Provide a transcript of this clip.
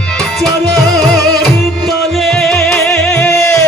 চরণ তলে।